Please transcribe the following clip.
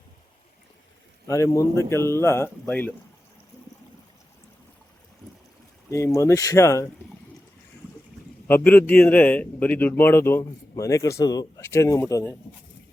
ಆದರೆ ಮುಂದಕ್ಕೆಲ್ಲ ಬಯಲು. ಈ ಮನುಷ್ಯ ಅಭಿವೃದ್ಧಿ ಅಂದರೆ ಬರೀ ದುಡ್ಡು ಮಾಡೋದು, ಮನೆ ಕಟ್ಸೋದು ಅಷ್ಟೇ ಅನ್ಕೊಂಬಿಟ್ಟವನೆ.